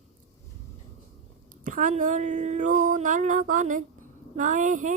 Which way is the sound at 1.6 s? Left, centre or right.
Right.